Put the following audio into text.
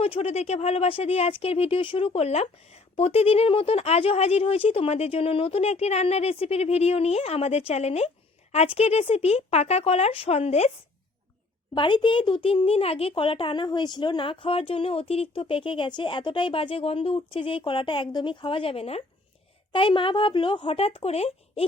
ছোটদেরকে ভালোবাসা দিয়ে আজকের ভিডিও শুরু করলাম। প্রতিদিনের মতন আজও হাজির হয়েছি তোমাদের জন্য নতুন একটি রান্নার রেসিপির ভিডিও নিয়ে আমাদের চ্যানেলে। আজকের রেসিপি পাকা কলার সন্দেশ। বাড়িতে 2-3 দিন আগে কলাটা আনা হয়েছিল, না খাওয়ার জন্য অতিরিক্ত পেকে গেছে, এতটাই বাজে গন্ধ উঠছে যে এই কলাটা একদমই খাওয়া যাবে না। তাই মা ভাবলো হঠাৎ করে এই